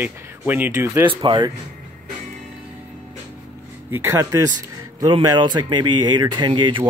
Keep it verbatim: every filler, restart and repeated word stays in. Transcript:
When you do this part, you cut this little metal, it's like maybe eight or ten gauge.